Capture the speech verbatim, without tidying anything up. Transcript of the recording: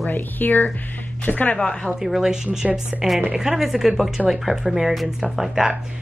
Right here. Just kind of about healthy relationships, and it kind of is a good book to like prep for marriage and stuff like that.